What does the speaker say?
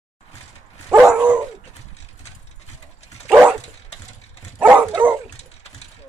(no speech)